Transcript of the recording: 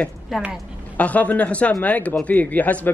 لا ما عليك. أخاف ان حسام ما يقبل فيه، يحسبه.